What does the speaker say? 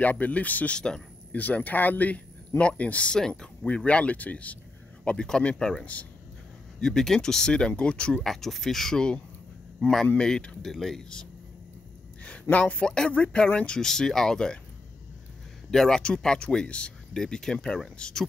Their belief system is entirely not in sync with realities of becoming parents. You begin to see them go through artificial, man-made delays. Now, for every parent you see out there, there are two pathways they became parents. Two